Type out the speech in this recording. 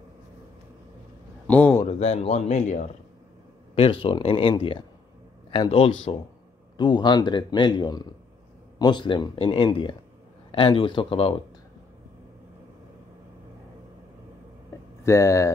More than 1 million person in India and also 200 million Muslim in India. And we will talk about the